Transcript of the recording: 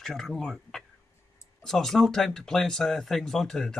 And look. So it's now time to place things onto the